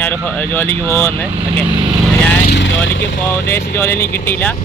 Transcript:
ഞാൻ ജോലിക്ക് പോകുമെന്ന്. ഓക്കെ, ഞാൻ ജോലിക്ക് ഉദ്ദേശിച്ച ജോലി എനിക്ക് കിട്ടിയില്ല.